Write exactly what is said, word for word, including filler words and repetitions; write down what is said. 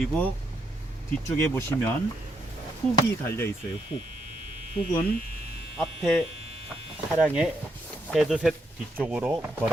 그리고 뒤쪽에 보시면 훅이 달려 있어요. 훅. 훅은 앞에 차량의 헤드셋 뒤쪽으로 걸어.